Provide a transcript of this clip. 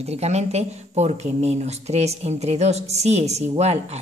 Simétricamente, porque menos 3 entre 2 sí es igual a